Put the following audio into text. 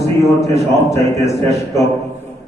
হচ্ছে সবচাইতে শ্রেষ্ঠ।